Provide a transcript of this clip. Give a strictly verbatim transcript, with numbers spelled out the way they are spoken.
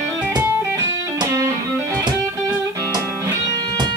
(no speech)